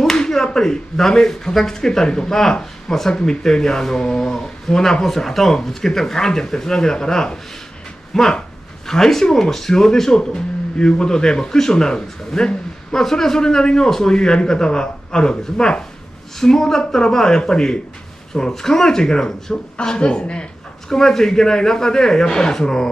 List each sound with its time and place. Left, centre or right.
0.2 s a man's voice: centre
20.9 s speech: centre